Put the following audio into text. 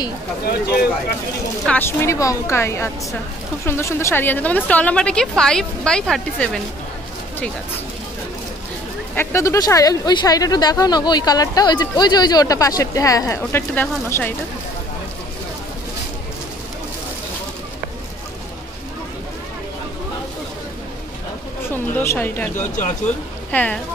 কাশ্মীরি বঙ্কাই। আচ্ছা, খুব সুন্দর সুন্দর শাড়ি আছে। তোমাদের স্টল নাম্বারটা কি? 5/37। ঠিক আছে, একটা দুটো শাড়ি, ওই শাড়িটা একটু দেখাও না গো, ওই কালারটা, ওই যে ওটা পাশে, হ্যাঁ হ্যাঁ, ওটা একটু দেখাও না শাড়িটা। সুন্দর শাড়িটা। হ্যাঁ।